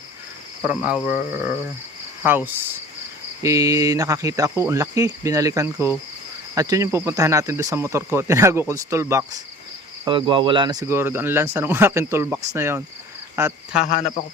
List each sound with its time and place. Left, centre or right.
0.6 s speech: centre
13.9 s speech: left